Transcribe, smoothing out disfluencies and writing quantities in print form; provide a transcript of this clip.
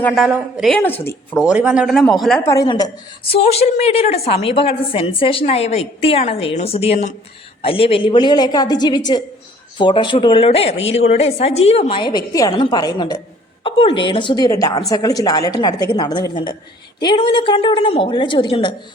കണ്ടാലോ, രേണുസുധി ഫ്ലോറിൽ വന്ന ഉടനെ മോഹൻലാൽ പറയുന്നുണ്ട്, സോഷ്യൽ മീഡിയയിലൂടെ സമീപകാലത്ത് സെൻസേഷനായ വ്യക്തിയാണ് രേണുസുധിയെന്നും വലിയ വെല്ലുവിളികളെയൊക്കെ അതിജീവിച്ച് ഫോട്ടോഷൂട്ടുകളിലൂടെ റീലുകളിലൂടെ സജീവമായ വ്യക്തിയാണെന്നും പറയുന്നുണ്ട്. അപ്പോൾ രേണുസുധി ഒരു ഡാൻസൊക്കെ കളിച്ച് ലാലേട്ടന്റെ അടുത്തേക്ക് നടന്നു വരുന്നുണ്ട്. രേണുവിനെ കണ്ട ഉടനെ മോഹൻലാൽ ചോദിക്കുന്നുണ്ട്,